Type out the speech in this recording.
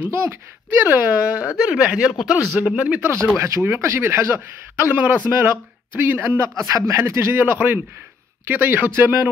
Donc دير الرباح ديالك وترجل بنادم، يترجل واحد شوية، ما يبقاش يبيع الحاجة قل من راس مالها. تبين ان أصحاب المحلات التجارية الآخرين كيطيحوا الثمن.